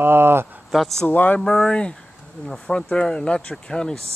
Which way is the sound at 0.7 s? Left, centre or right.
Centre.